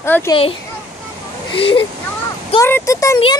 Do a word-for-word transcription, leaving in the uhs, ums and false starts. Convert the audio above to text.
Ok. Corre tú también.